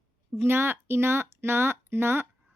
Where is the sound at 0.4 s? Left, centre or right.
Right.